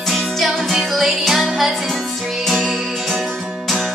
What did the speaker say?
Mrs. Jones is a lady on Hudson Street.